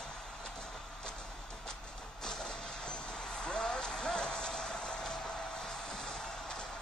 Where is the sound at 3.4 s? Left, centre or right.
Left.